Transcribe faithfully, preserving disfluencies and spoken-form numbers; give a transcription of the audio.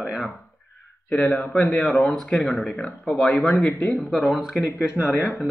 പറയാം. ശരിയല്ല? അപ്പോൾ എന്ത് ചെയ്യാം? റോൺസ്കിയൻ കണ്ടുപിടിക്കണം. അപ്പോൾ വൈ വൺ കിട്ടി. നമുക്ക് റോൺസ്കിയൻ ഇക്വേഷൻ അറിയാം.